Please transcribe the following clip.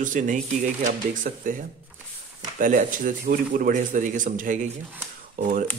नहीं की गई है, आप देख सकते हैं। पहले अच्छे से थ्योरी पूरी बढ़िया तरीके से समझाई गई है और।